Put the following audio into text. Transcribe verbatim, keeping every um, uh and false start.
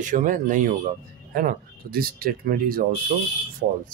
में नहीं होगा, है ना। तो this statement is also false.